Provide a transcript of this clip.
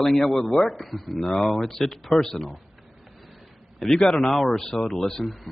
Filling you with work? No, it's personal. Have you got an hour or so to listen?